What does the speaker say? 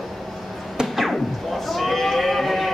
惜しい。